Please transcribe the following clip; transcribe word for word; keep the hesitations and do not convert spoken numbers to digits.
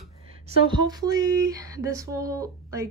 So hopefully this will like